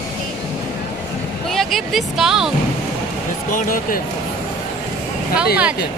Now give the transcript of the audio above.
Kuya, give discount. Discount, okay. How much? Okay.